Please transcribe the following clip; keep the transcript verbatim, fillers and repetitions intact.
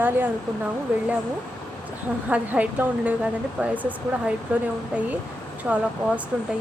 అనుకున్నాము, వెళ్ళాము. అది హైట్లో ఉండేవి కాదండి, ప్రైసెస్ కూడా హైట్లోనే ఉంటాయి, చాలా కాస్ట్ ఉంటాయి.